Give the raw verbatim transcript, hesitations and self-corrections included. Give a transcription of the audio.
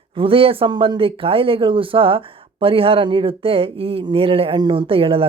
ಹೃದಯ ಸಂಬಂಧಿ ಕಾಯಿಲೆಗಳಿಗೂ ಸಹ ಪರಿಹಾರ ನೀಡುತ್ತೆ ಈ ನೇರಳೆ ಹಣ್ಣು ಅಂತ ಹೇಳಲಾಗುತ್ತೆ.